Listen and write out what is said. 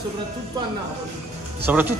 Soprattutto a Napoli. Soprattutto.